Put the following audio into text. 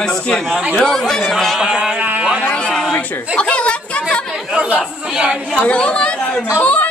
My skin. Picture. Okay, let's get some. Who wants?